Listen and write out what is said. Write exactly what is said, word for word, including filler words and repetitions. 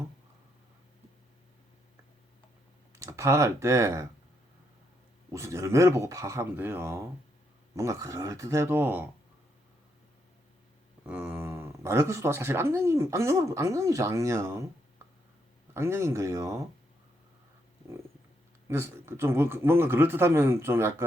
파악할 때 우선 열매를 보고 파악하면 돼요. 뭔가 그럴듯해도 어, 마르크스도 사실 악령이 악령으로 악령이죠, 악령. 악령인 거예요. 근데 좀 뭔가 그럴듯하면 좀 약간.